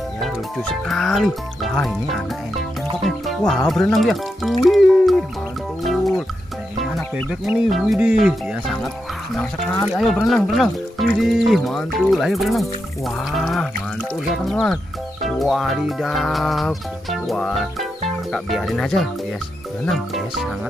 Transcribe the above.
Ya, lucu sekali. Wah, ini anak entoknya. Wah, berenang dia. Wih, mantul. Nah, ini anak bebeknya nih. Widih, dia sangat senang sekali. Ayo berenang, berenang. Widih, mantul. Ayo berenang. Wah, mantul ya teman-teman. Wadidaw. Wah, kakak biarin aja dia berenang. Dia sangat